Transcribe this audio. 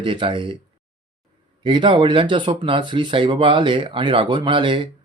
देत आहे. एकदा वडिलांच्या स्वप्नात श्री साईबाबा आले आणि रागवून म्हणाले.